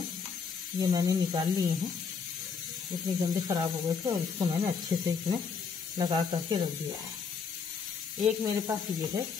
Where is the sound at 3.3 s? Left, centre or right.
Centre.